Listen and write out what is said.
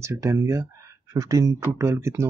से 10 गया, 15 इंटू 12 कितना।